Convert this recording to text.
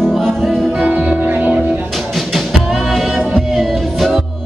Water. I have been a fool.